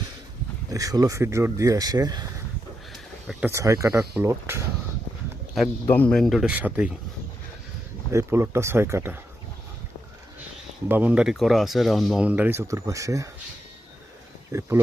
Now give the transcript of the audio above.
এই 16 fit road দিয়ে আসে একটা 6 কাটার প্লট, একদম মেন রোডের সাথেই। এই প্লটটা 6 কাটা, বাউন্ডারি করা আছে, রাউন্ড বাউন্ডারি চতুর্পাশে। এই প্লট।